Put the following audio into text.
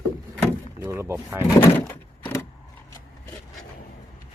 ดูระบบภายใน